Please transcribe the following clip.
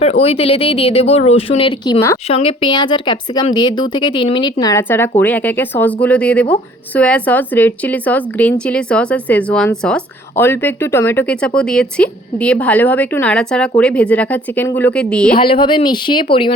ওই তেলেতেই দিয়ে দেবো রসুনের কিমা, সঙ্গে পেঁয়াজ আর ক্যাপসিকাম দিয়ে 2 থেকে 3 মিনিট নাড়াচাড়া করে একে একে সসগুলো দিয়ে দেবো। Soya sauce, red chilli sauce, green chilli sauce আর শেজওয়ান সস। অল্প একটু টমেটো কেচাপও দিয়েছি। দিয়ে ভালোভাবে একটু নাড়াচাড়া করে ভেজে রাখা চিকেনগুলোকে দিয়ে ভালোভাবে মিশিয়ে পরিমাণ।